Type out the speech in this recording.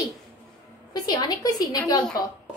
খুশি, অনেক খুশি নাকি অল্প?